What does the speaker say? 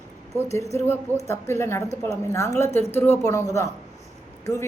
போ, தெரு தெருவாக போ, தப்பில்லை, நடந்து போகலாமே. நாங்களாம் தெரு தெருவாக போனவங்க தான். டூ.